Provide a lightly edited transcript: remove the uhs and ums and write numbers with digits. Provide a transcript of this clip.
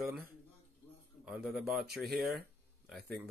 Under the battery here. I think.